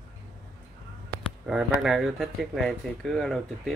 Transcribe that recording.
Rồi bác nào yêu thích chiếc này thì cứ alo trực tiếp.